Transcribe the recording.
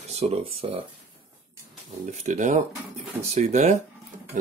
Sort of lift it out, you can see there.